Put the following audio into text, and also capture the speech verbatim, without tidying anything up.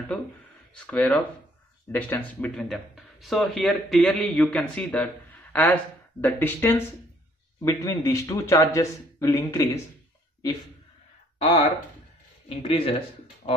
To square of distance between them. So here clearly you can see that as the distance between these two charges will increase, if R increases.